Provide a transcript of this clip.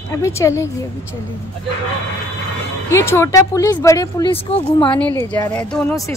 अभी चलेगी, अभी चलेगी। ये छोटा पुलिस बड़े पुलिस को घुमाने ले जा रहा है, दोनों।